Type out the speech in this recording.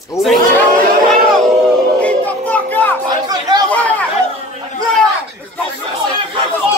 Keep the fuck up!